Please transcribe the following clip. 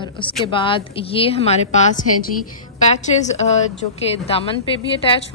और उसके बाद ये हमारे पास हैं जी पैचेस जो कि दामन पे भी अटैच।